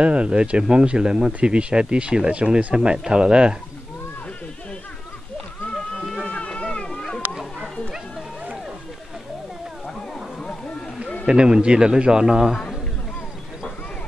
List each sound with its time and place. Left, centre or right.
0.0 s speech: right
6.2 s cat: left
11.2 s speech: right